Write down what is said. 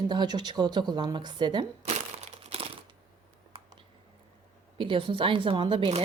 Daha çok çikolata kullanmak istedim. Biliyorsunuz aynı zamanda benim.